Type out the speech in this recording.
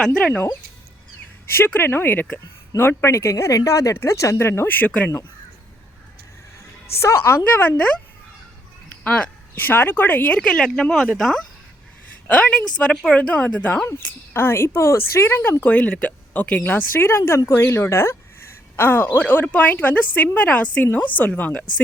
சந்திரனும் சுக்கிரனும் இருக்குது. நோட் பண்ணிக்கோங்க, ரெண்டாவது இடத்துல சந்திரனும் சுக்கிரனும். ஸோ அங்கே வந்து ஷாருக்கோட இயற்கை லக்னமும் அதுதான், ஏர்னிங்ஸ் வரப்பொழுதும் அதுதான். இப்போது ஸ்ரீரங்கம் கோயில் இருக்குது, ஓகேங்களா? ஸ்ரீரங்கம் கோயிலோட ஒரு பாயிண்ட் வந்து சிம்ம ராசின்னும் சொல்லுவாங்க.